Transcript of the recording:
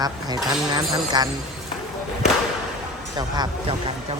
ครับ ให้ทันงานทันการ เจ้าภาพเจ้าการเจ้า